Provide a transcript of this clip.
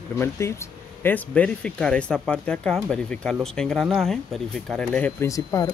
Primer tips es verificar esta parte acá, verificar los engranajes, verificar el eje principal.